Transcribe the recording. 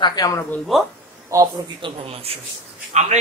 তাকে আমরা বলবো অপ্রকৃত ভগ্নাংশ। আমরা।